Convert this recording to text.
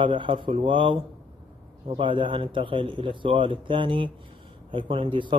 حرف الواو، وبعدها ننتقل إلى السؤال الثاني. هيكون عندي.